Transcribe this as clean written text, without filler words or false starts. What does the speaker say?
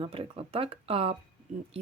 Наприклад, так? А і